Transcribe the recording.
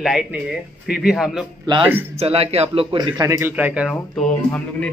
Light नहीं है, फिर भी हम लोग फ्लैश जला के आप लोग को दिखाने के लिए ट्राई कर रहा हूँ। तो हम लोग ने।